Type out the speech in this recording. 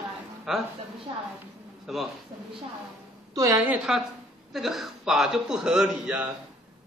啊？省不下来。什么？省不下来。对啊，因为他那个法就不合理啊。